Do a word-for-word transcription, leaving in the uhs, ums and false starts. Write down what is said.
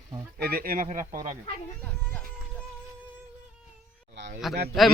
এই যে এই মাপের রাখবো আগে। এই।